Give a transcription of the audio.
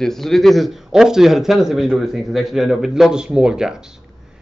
So this is often you have a tendency when you do these things to actually end up with a lot of small gaps.